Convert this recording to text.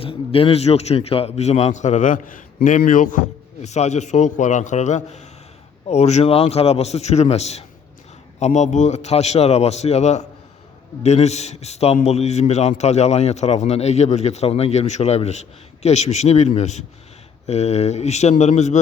Deniz yok çünkü bizim Ankara'da. Nem yok. Sadece soğuk var Ankara'da. Orijinal Ankara arabası çürümez. Ama bu taşra arabası ya da deniz İstanbul, İzmir, Antalya, Alanya tarafından, Ege bölge tarafından gelmiş olabilir. Geçmişini bilmiyoruz. İşlemlerimiz böyle.